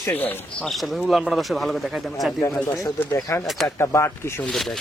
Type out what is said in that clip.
ভাই। মাশাআল্লাহ, উলান পানা দর্শক ভালো করে দেখাই দেন, চারদিকে ঘুরাই। দর্শকদের দেখান। আর চারটা বাট কি সুন্দর।